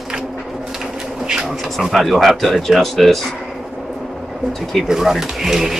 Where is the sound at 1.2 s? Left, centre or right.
Centre.